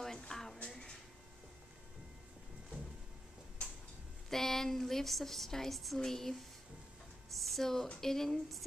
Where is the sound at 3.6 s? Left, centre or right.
Left.